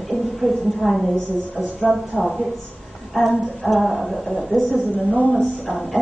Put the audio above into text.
Interprotein kinases as drug targets, and this is an enormous